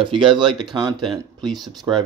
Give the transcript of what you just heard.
If you guys like the content, please subscribe.